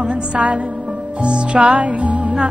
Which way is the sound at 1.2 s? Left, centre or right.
Right.